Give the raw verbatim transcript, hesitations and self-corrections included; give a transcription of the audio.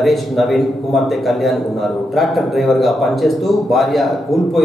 నరేష్, నవీన్, కుమార్తె కళ్యాణ్ ఉన్నారు. ట్రాక్టర్ డ్రైవర్గా పనిచేస్తూ భార్య కూలిపోయి.